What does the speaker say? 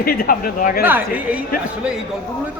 এই যে আপনি দোয়া না, এই আসলে এই গল্পগুলোই তো।